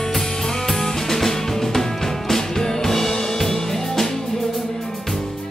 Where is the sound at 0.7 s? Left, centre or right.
Centre.